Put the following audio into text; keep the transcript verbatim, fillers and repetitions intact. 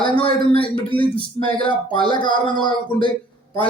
കാലങ്ങളായിട്ട് തന്നെ middle east മേഖല പല കാരണങ്ങളെ കൊണ്ട് പല.